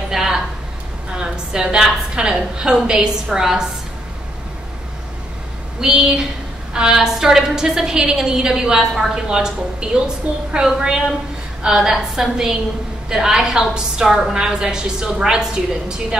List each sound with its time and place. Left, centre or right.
0.1 s a sound: centre
2.1 s a woman's voice: centre
5.8 s a woman's voice: centre